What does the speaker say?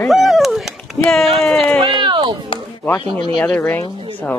Yay! Walking in the other ring, so.